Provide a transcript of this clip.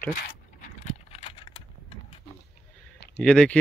ये देखिए।